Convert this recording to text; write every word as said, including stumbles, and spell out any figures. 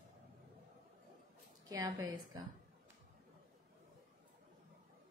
Cap है इसका।